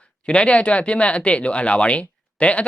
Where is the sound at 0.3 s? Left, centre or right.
Left.